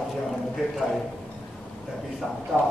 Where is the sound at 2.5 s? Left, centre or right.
Centre.